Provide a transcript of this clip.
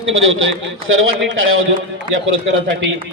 मध्ये होतोय. सर्वांनी टाळ्या वाजवून या पुरस्कारासाठी.